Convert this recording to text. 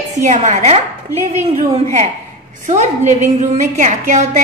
ये हमारा living room है। So living room में क्या क्या होता है?